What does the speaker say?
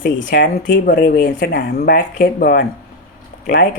4 ชั้นที่บริเวณสนามบาสเกตบอล ใกล้